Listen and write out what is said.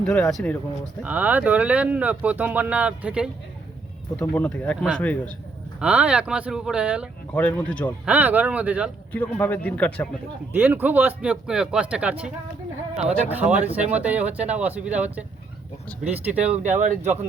ধরে আছেন এরকম অবস্থায়? আর ধরলেন প্রথম বন্যা থেকেই। প্রথম বন্যা থেকে এক মাস হ্যাঁ। হয়ে গেছে। হ্যাঁ, এক মাসের উপরে হয়ে গেল। ঘরের মধ্যে জল? হ্যাঁ, ঘরের মধ্যে জল। কিরকম ভাবে দিন কাটছে আপনাদের? দিন খুব কষ্টে কাটছি। আমাদের খাওয়ার সেই মতো হচ্ছে না, অসুবিধা হচ্ছে। বৃষ্টিতে আবার যখন।